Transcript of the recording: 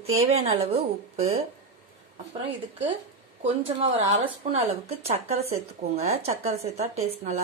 தேவையான அளவு உப்பு. அப்புறம் இதுக்கு கொஞ்சமாக ஒரு அரை ஸ்பூன் அளவுக்கு சர்க்கரை சேர்த்துக்கோங்க. சர்க்கரை சேர்த்தா டேஸ்ட் நல்லா.